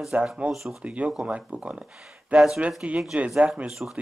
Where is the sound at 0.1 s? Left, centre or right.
Right.